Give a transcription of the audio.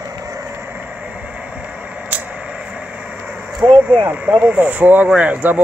4 grams, double dose. 4 grams, double.